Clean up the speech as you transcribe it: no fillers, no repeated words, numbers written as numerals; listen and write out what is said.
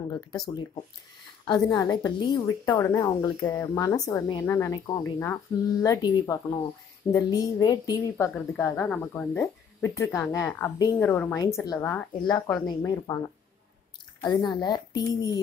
அவங்கக்கிட்ட சொல்லியிருப்போம். அதனால இப்போ லீவ் விட்ட உடனே அவங்களுக்கு மனசு வந்து என்ன நினைக்கும் அப்படின்னா, ஃபுல்லாக டிவி பார்க்கணும், இந்த லீவே டிவி பார்க்குறதுக்காக தான் நமக்கு வந்து விட்டுருக்காங்க அப்படிங்கிற ஒரு மைண்ட் செட்டில் தான் எல்லா குழந்தையுமே இருப்பாங்க. அதனால டிவி.